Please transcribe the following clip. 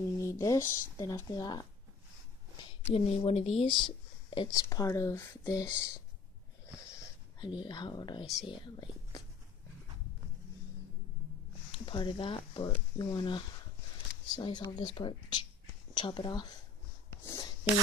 You need this. Then after that, you're gonna need one of these. It's part of this. How do I say it? Like part of that, but you wanna slice off this part, chop it off. Then